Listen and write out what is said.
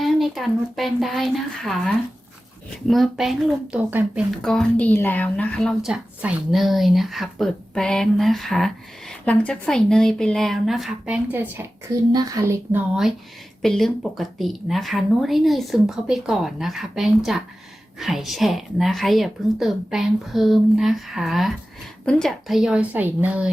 งในการนวดแป้งได้นะคะ เมื่อแป้งรวมตัวกันเป็นก้อนดีแล้วนะคะ เราจะใส่เนยนะคะ เปิดแป้งนะคะ หลังจากใส่เนยไปแล้วนะคะ แป้งจะแฉะขึ้นนะคะ เล็กน้อยเป็นเรื่องปกตินะคะ นวดให้เนยซึมเข้าไปก่อนนะคะ แป้งจะ หายแฉะนะคะ อย่าเพิ่งเติมแป้งเพิ่มนะคะเพิ่งจะทยอยใส่เนย